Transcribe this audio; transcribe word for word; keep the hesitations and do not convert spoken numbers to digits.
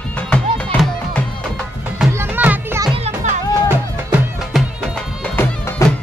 लंबा हाथी आगे, लंबा।